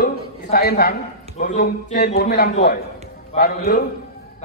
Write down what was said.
Thị xã Yên Thắng, nội dung trên 45 tuổi và đội nữ.